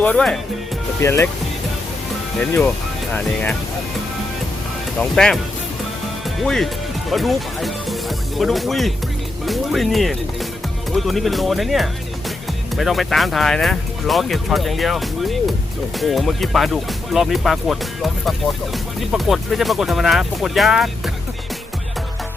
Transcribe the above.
ตัวด้วยตะเพียนเล็ก เห็นอยู่ นี่ไง สองแต้ม อุ้ยปลาดุก ปลาดุกอุ้ยอุ้ยนี่ อุ้ยตัวนี้เป็นโลนะเนี่ย ไม่ต้องไปตามถ่ายนะรอเก็บช็อตอย่างเดียว โอ้โหเมื่อกี้ปลาดุกรอบนี้ปลากด รอบนี้ปลากด นี่ปลากดไม่ใช่ปลากดธรรมดาปลากดยักษ์